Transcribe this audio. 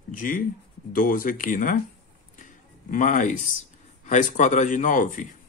De 12 aqui, né? Mais raiz quadrada de 9.